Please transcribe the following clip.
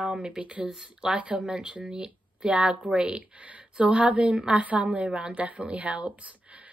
Me because, like I've mentioned, they are great. So having my family around definitely helps.